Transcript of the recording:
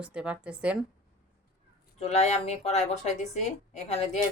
বুঝতে পারতেছেন। চুলায় আমি কড়াই বসাই দিছি, এখানে দিয়ে।